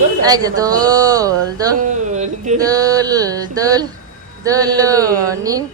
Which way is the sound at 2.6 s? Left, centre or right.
Centre.